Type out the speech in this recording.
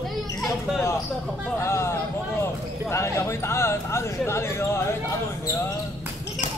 啊，冇冇，但係又可以打打人打你咯，可以打到人哋啊。